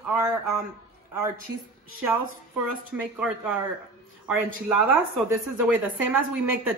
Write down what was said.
Our cheese shells for us to make our enchiladas. So this is the way, the same as we make the